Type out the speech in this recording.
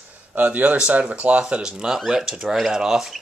The other side of the cloth that is not wet to dry that off.